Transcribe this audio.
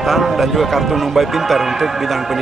Dan juga kartu Numbai Pintar untuk bidang pendidikan.